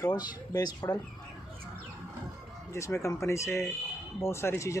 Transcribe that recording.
रोज base model, जिसमें company से बहुत सारी चीज़ें।